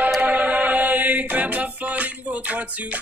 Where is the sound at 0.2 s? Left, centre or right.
Right.